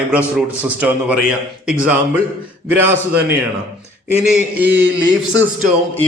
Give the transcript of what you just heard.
Fibrous root system എന്ന് പറയുക. Example grass തന്നെയാണ്. ഇനി ഈ ലീഫ് സിസ്റ്റവും ഈ